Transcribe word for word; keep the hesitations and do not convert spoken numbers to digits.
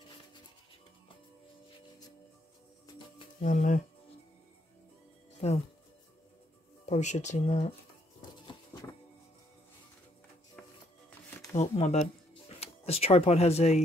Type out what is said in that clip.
And there. Boom. Probably should have seen that. Oh, my bad. This tripod has a